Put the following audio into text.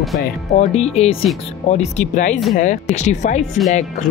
रुपए। Audi A6 और इसकी प्राइस है 65 लाख।